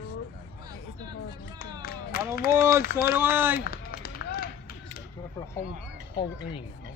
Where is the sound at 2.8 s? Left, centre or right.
Left.